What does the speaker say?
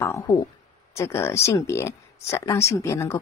保护这个性别，让性别能够。